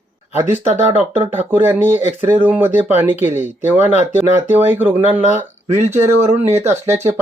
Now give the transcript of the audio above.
अधिष्ठाता डॉक्टर ठाकूर यांनी एक्सरे रूममध्ये पाहणी केली, तेव्हा नातेवाईक रुग्णांना व्हीलचेअरवरून नेत असल्याचे.